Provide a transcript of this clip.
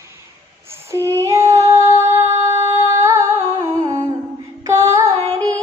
Siang.